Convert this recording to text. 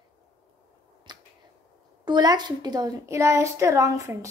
2,50,000 ఇలా వేస్తే wrong friends.